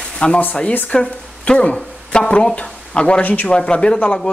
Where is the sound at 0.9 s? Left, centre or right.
Left.